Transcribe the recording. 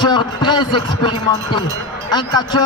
Très expérimenté, un catcheur.